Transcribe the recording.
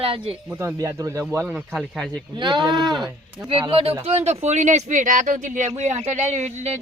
આજે. હું તમને બે આતરો લેબુ આલો ને, ખાલી ખાય છે એક લેબુ તો હોય. પેટમાં દુખતું હોય ને તો ફોડી નાખ પેટ. આ તો લેબુ હાથે ડાળ્યું એટલે.